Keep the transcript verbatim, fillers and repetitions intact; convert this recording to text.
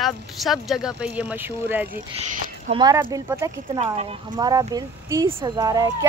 अब सब जगह पे ये मशहूर है जी। हमारा बिल पता कितना आया? हमारा बिल तीस हज़ार है। क्या?